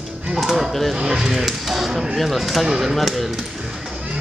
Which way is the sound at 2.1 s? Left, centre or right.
Centre.